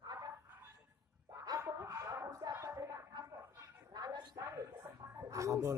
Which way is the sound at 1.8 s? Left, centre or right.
Right.